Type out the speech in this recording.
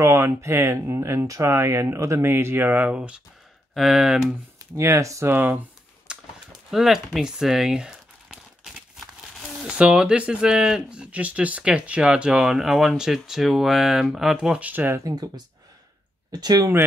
Drawing, painting and trying other media out. Yeah, so let me see. So this is just a sketch I done. I wanted to, I'd watched, I think it was a Tomb